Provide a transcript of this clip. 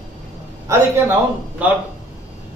ಅದಕ್ಕೆ ನಾವು ನಾಟ್.